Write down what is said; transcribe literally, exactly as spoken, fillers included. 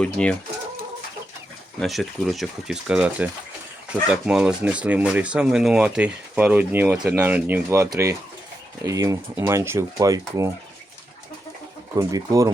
Днів. Насчет курочок хотів сказати, що так мало знесли, може, і сам винуватий. Пару днів, оце, мабуть, днів два-три їм уменшив пайку комбікорму.